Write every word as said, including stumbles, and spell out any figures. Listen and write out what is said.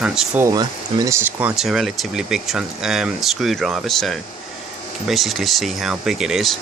Transformer. I mean, this is quite a relatively big trans um, screwdriver, so you can basically see how big it is.